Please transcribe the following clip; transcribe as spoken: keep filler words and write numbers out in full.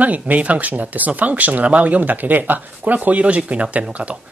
Line main function になって、その function の名前を読むだけで、あ、これはこういうロジックになってるのかと。